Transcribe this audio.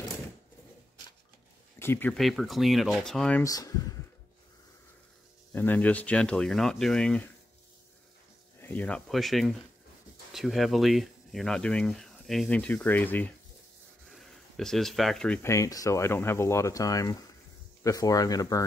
Keep your paper clean at all times. And then just gentle. You're not pushing too heavily. You're not doing anything too crazy. This is factory paint, so I don't have a lot of time before I'm going to burn.